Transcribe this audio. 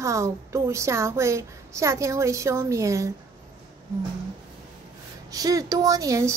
好度夏天会休眠，是多年。